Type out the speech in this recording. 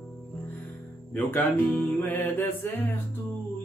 Meu caminho é deserto.